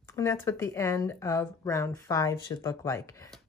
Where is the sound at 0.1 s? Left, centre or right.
Centre.